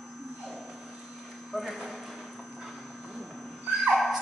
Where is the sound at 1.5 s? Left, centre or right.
Centre.